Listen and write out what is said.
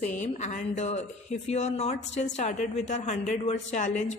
Same. And if you are not still started with our 100 words challenge,